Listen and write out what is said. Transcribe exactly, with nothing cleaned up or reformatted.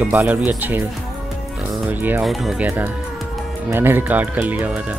Bowler भी अच्छे थे, तो ये आउट हो गया था, मैंने रिकॉर्ड कर लिया हुआ था।